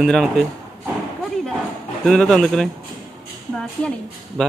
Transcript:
എന്തിനാ അനക്ക് ഇതെന്തിനാ തന്നിക്കണേ? ബാക്കിയാണേ.